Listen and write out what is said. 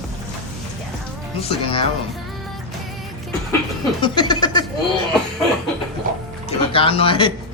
รู้สึกยังไงครับผม เก็บอาการหน่อย